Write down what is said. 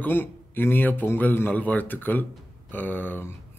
இனிய பொங்கல் நல்வாழ்த்துக்கள்.